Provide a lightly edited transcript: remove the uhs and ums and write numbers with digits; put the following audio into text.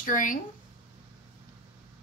String.